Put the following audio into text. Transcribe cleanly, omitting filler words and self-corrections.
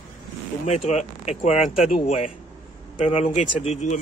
1,42 m per una lunghezza di 2,20